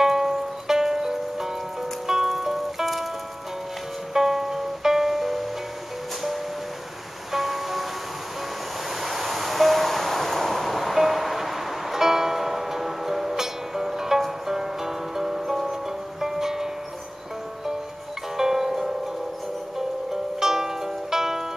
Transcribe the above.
(no speech)